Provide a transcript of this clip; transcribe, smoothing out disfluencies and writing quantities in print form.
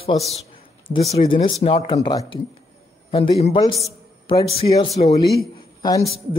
First, this region is not contracting. When the impulse spreads here slowly and